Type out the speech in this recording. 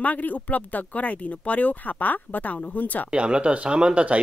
सामग्री उपलब्ध गराइदिनु पर्यो, थापा बताउनुहुन्छ। हामीलाई त सामान त चाहियो।